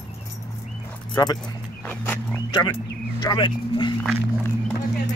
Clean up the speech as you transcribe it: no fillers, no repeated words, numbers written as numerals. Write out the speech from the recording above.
Drop it. Drop it. Drop it.